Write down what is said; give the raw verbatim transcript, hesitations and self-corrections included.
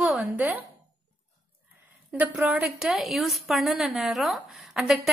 வந்து இந்த ப்ராடக்டை யூஸ் பண்ணின நேரம் அந்த.